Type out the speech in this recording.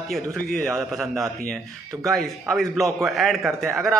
है, दूसरी चीज़ें ज़्यादा पसंद आती हैं। तो गाइस अब इस ब्लॉग को एंड करते हैं। अगर।